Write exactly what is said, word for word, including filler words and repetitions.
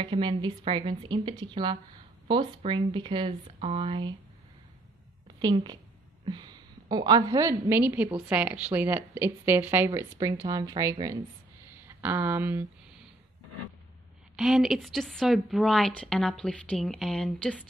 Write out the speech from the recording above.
Recommend this fragrance in particular for spring because I think, or I've heard many people say actually that it's their favorite springtime fragrance. Um, and it's just so bright and uplifting and just